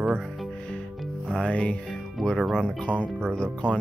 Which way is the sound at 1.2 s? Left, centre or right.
Centre.